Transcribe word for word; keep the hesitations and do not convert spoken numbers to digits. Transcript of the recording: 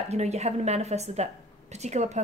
You know, you haven't manifested that particular person.